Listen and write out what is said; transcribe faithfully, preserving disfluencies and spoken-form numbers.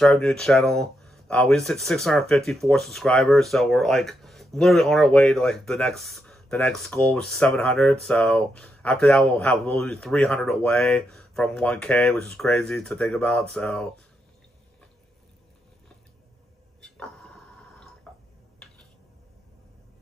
Subscribe to the channel. Uh, we just hit six hundred fifty-four subscribers, so we're like literally on our way to like the next the next goal was seven hundred. So after that, we'll have we'll be three hundred away from one K, which is crazy to think about. So.